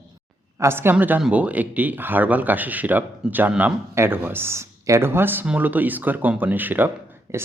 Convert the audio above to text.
আজকে আমরা জানব একটি হার্বাল কাশি সিরাপ যার নাম অ্যাডোভাস। অ্যাডোভাস মূলত স্কয়ার কোম্পানির সিরাপ।